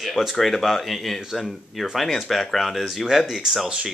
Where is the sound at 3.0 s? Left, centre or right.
Centre.